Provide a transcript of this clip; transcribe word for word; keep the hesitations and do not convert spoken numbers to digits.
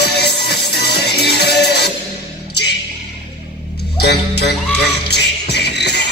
Panda, panda, panda.